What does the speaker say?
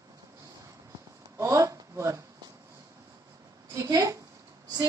और वर, ठीक है।